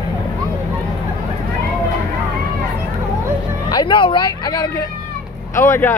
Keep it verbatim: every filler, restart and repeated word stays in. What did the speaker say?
I know, right? I gotta get it. Oh my God.